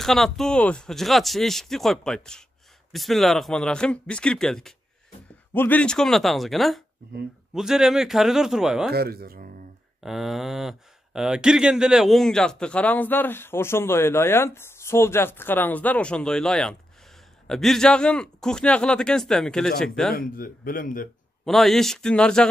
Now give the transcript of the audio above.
Канаттуу жыгач эшикти коюп коюптур. Бисмилля рахмани рахим. Биз кирип келдик. Бул биринчи комнатаңыз экен, а? Бул жер эми коридор турбайбы, а? Коридор. Киргенде эле оң жакты караңыздар, ошондой эле аянт, сол жакты караңыздар, ошондой эле аянт. Бир жагын кухня кылат экенсиз да эми келечекте, а? Бөлөм деп. Мына эшиктин ар жагын.